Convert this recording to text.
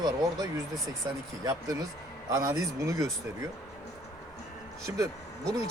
Var. Orada %82 yaptığımız analiz bunu gösteriyor. Şimdi bunun